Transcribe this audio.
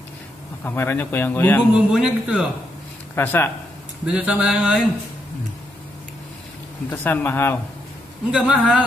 Kameranya goyang-goyang. Bumbu-bumbunya gitu loh. Rasa. Beda sama yang lain. Pantesan mahal. Enggak mahal.